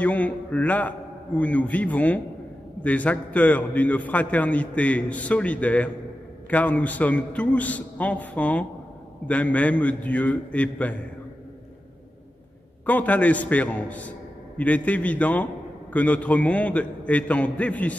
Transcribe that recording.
Là où nous vivons, des acteurs d'une fraternité solidaire, car nous sommes tous enfants d'un même Dieu et Père. Quant à l'espérance, il est évident que notre monde est en déficit.